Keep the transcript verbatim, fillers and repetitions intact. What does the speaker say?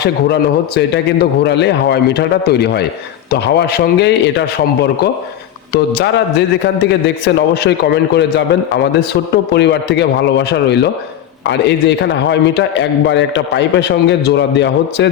ঘোরানো হচ্ছে, এটা কিন্তু ঘোরালে হাওয়াই মিঠাটা তৈরি হয়। তো হাওয়ার সঙ্গেই এটার সম্পর্ক। তো যারা যে যেখান থেকে দেখছেন অবশ্যই কমেন্ট করে যাবেন। আমাদের ছোট্ট পরিবার থেকে ভালোবাসা রইল। আর এই যে এখানে হাওয়াই মিঠা একবার একটা পাইপের সঙ্গে জোড়া দেওয়া হচ্ছে।